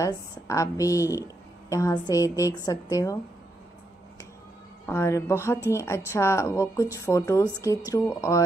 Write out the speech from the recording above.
बस आप भी यहाँ से देख सकते हो। और बहुत ही अच्छा वो कुछ फ़ोटोज़ के थ्रू और।